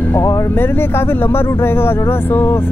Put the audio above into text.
और मेरे लिए काफ़ी लंबा रूट रहेगा काजोड़ा। सो।